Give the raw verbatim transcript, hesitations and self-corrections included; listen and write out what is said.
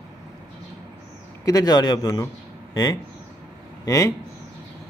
किधर जा रहे हो आप दोनों? हैं हैं?